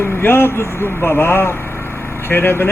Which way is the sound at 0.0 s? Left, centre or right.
Left.